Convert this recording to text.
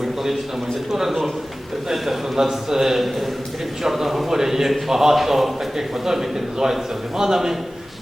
Екологічного моніторингу. Ви знаєте, що у нас, крім Чорного моря, є багато таких водойм, які називаються лиманами.